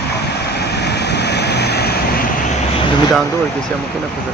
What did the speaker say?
ꯅꯨꯃꯤꯗꯥꯡꯗ ꯑꯣꯏꯔꯗꯤ ꯁꯤ ꯑꯃꯨꯛꯀ ꯍꯦꯟꯅ ꯐꯖ꯫